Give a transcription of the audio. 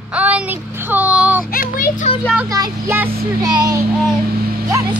On the pool. And we told y'all guys yesterday, and yeah, this